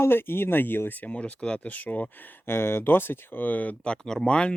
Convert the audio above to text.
І наїлися. Можу сказати, що досить так нормально.